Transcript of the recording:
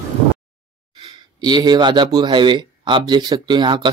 ये है राजापुर हाईवे, आप देख सकते हो यहाँ का।